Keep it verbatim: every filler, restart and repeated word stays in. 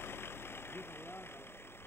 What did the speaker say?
Dia saya kalau.